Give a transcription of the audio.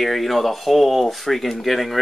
Here, you know, the whole freaking getting rid